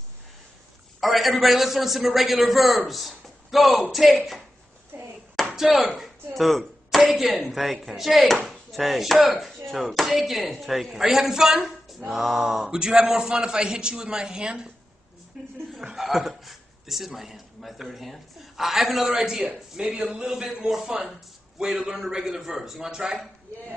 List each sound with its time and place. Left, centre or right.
1.0 s speech: centre
4.9 s hands: right
5.4 s a sound: centre
6.3 s speech: centre
8.5 s chopping: centre
9.3 s speech: centre
12.7 s a man's voice: centre